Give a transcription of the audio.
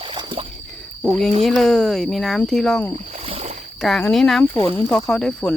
ปลูกอย่างนี้เลย มีน้ำที่ร่อง กลางอันนี้น้ำฝนพอเขาได้ฝน